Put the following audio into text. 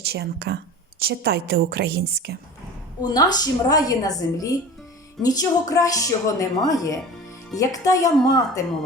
Шевченка. Читайте українське. У нашім раї на землі нічого кращого немає, як тая мати молода.